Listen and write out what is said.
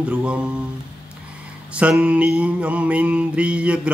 ध्रुवम्। संयमेन्द्रिय।